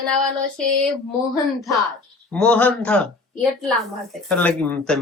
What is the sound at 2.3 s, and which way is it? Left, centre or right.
Speech, centre.